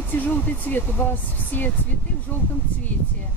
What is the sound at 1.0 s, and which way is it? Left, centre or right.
Speech, left.